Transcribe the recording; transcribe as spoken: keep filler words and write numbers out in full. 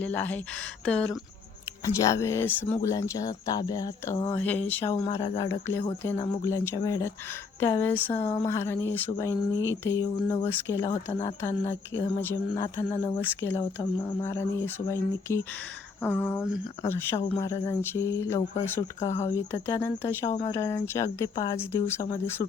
आहे. तर ज्यावेळेस मुघलांच्या ताब्यात हे शाहू महाराज अडकले होते ना मुघलांच्या वेढ्यात, त्यावेळेस महाराणी येसुबाईंनी इथे येऊन नवस केला होता नाथांना, की म्हणजे नाथांना नवस केला होता म महाराणी येसुबाईंनी की शाहू महाराजांची लवकर सुटका व्हावी. तर त्यानंतर शाहू महाराजांची अगदी पाच दिवसामध्ये सुट.